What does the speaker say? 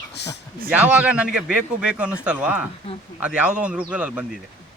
ಯಾವಾಗ ನನಗೆ ಬೇಕು ಬೇಕು ಅನ್ನಿಸ್ತಲ್ವಾ, ಅದು ಯಾವುದೋ ಒಂದು ರೂಪದಲ್ಲಿ ಅಲ್ಲಿ ಬಂದಿದೆ.